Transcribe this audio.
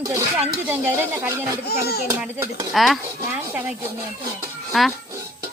அஞ்சு தேங்காயில இந்த கல்யாணத்துக்கு சமைக்க மாட்டேது. ஆ. நான் சமைக்கிறேன். ஆ.